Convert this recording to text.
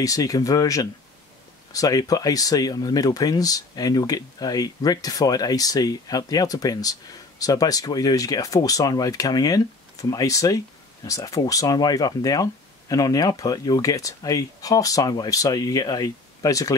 DC conversion. So you put AC on the middle pins and you'll get a rectified AC out the outer pins. So basically what you do is you get a full sine wave coming in from AC, that's that full sine wave up and down, and on the output you'll get a half sine wave. So you get a basically